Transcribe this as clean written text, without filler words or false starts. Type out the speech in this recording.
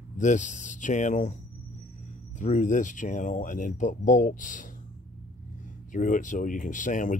This channel through this channel, and then put bolts through it so you can sandwich.